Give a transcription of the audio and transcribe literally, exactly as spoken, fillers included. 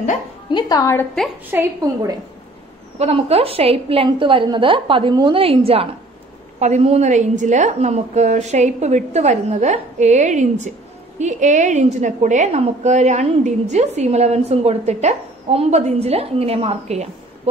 ഇനി താഴത്തെ ഷേപ്പും കൂടെ. അപ്പൊ നമുക്ക് ഷേപ്പ് ലെങ്ത് വരുന്നത് പതിമൂന്നര ഇഞ്ചാണ്. പതിമൂന്നര ഇഞ്ചില് നമുക്ക് ഷേപ്പ് വിട്ട് വരുന്നത് ഏഴ് ഇഞ്ച്. ഈ ഏഴ് ഇഞ്ചിനെ കൂടെ നമുക്ക് രണ്ട് ഇഞ്ച് സീം അലവൻസും കൊടുത്തിട്ട് ഒമ്പത് ഇഞ്ചിൽ ഇങ്ങനെ മാർക്ക് ചെയ്യാം.